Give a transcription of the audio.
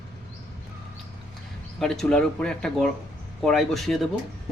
এবারে চুলার উপরে একটা কড়াই বসিয়ে দেবো।